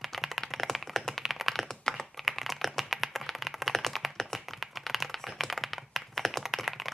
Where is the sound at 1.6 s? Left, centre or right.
Centre.